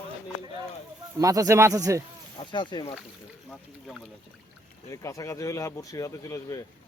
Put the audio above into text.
মাছ আছে, মাছ আছে। আছে আছে, মাছ আছে, মাছ জঙ্গলে আছে। এই কাছাকাছি হলে হ্যাঁ, বড়শির হাতে চলে আসবে।